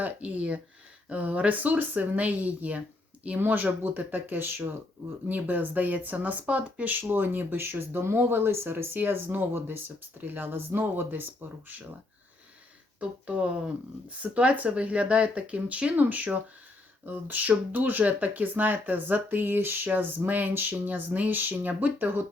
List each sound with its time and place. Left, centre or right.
0.0 s speech: right
13.0 s speech: right